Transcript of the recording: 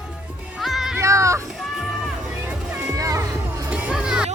귀여워. 귀여워.